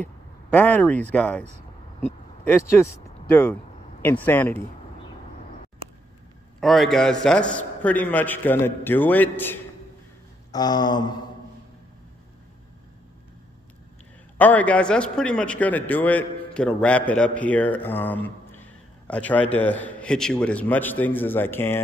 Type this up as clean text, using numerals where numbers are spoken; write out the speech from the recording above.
Batteries, guys. It's just, dude, insanity. All right, guys, that's pretty much gonna do it. All right, guys, that's pretty much gonna do it. Gonna wrap it up here. I tried to hit you with as much things as I can.